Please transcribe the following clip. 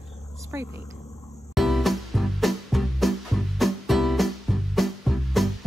Spray paint.